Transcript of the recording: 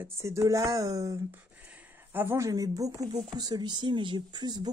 Ces deux-là, avant j'aimais beaucoup, beaucoup celui-ci, mais j'ai plus beaucoup.